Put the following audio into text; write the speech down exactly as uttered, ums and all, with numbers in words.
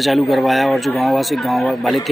चालू करवाया और जो गाँव वासी गाँव वाले थे।